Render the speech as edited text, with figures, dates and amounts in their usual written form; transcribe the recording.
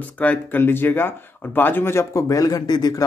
Subscribe कर लीजिएगा और बाजू में जो आपको बेल घंटी दिख रहा।